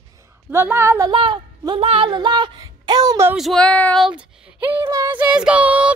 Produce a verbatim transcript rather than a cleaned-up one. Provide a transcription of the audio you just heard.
La la la la la la la la. Elmo's world. He lost his gold.